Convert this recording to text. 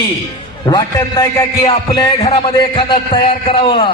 वाटत नाही का की आपल्या घरामध्ये एखादा तयार करावं?